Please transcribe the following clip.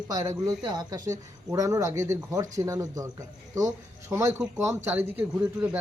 পায়রাগুলোকে আকাশে ওড়ানোর আগে এদের ঘর চেনানোর দরকার। তো সময় খুব কম, চারিদিকে ঘুরে টুরে।